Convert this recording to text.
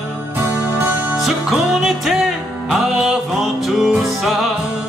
Ce qu'on était avant tout ça.